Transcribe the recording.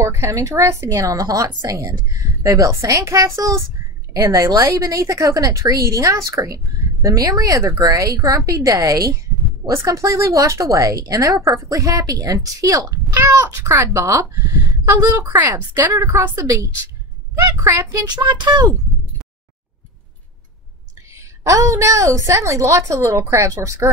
Coming to rest again on the hot sand. They built sandcastles and they lay beneath a coconut tree eating ice cream. The memory of their gray, grumpy day was completely washed away, and they were perfectly happy until, ouch, cried Bob. A little crab scuttered across the beach. That crab pinched my toe. Oh no! Suddenly lots of little crabs were scurrying.